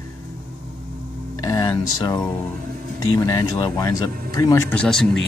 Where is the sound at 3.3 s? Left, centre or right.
Centre.